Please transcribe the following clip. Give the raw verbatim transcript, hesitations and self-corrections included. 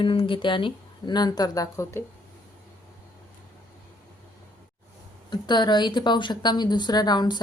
विणून घेते आणि नंतर दाखवते. तर इथे पाहू शकता, मी दुसऱ्या राऊंड.